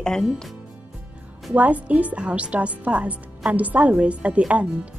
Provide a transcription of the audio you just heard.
End. Whilst ESR starts fast and decelerates at the end.